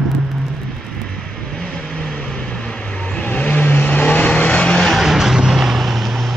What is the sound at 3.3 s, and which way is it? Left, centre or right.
Vehicle, left.